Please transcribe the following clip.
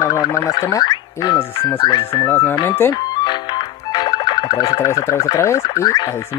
Más, más, más, más toma. Y los disimulamos nuevamente. Otra vez, otra vez, otra vez, otra vez. Y a disimular.